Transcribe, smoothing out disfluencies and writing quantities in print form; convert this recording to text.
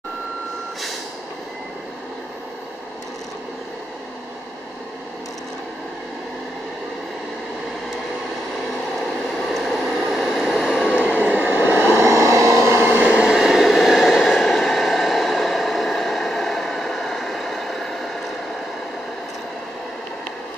(no speech)